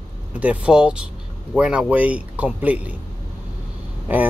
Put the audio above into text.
The faults went away completely. And